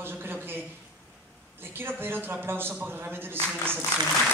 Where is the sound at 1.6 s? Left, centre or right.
Right.